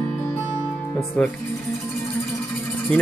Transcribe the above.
Let's look. You